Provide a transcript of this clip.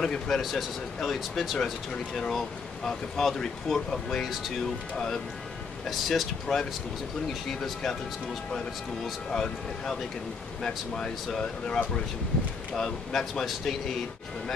One of your predecessors, Eliot Spitzer, as Attorney General, compiled a report of ways to assist private schools, including yeshivas, Catholic schools, private schools, and how they can maximize their operation, maximize state aid,